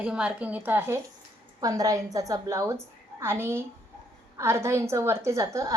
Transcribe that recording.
ही marking इथं आहे 15 इंचाचा ब्लाऊज आणि अर्धा इंच वरती जातं.